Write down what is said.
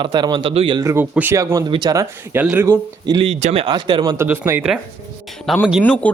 ಬರ್ತಾ ಇರುವಂಥದ್ದು. ಎಲ್ರಿಗೂ ಖುಷಿಯಾಗುವಂಥ ವಿಚಾರ, ಎಲ್ರಿಗೂ ಇಲ್ಲಿ ಜಮೆ ಆಗ್ತಾ ಇರುವಂಥದ್ದು ಸ್ನೇಹಿತರೆ. ನಮಗಿನ್ನೂ ಕೂಡ.